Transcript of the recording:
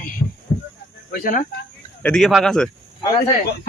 হইছে না? এদিকে ফাঁক আছে। আছে।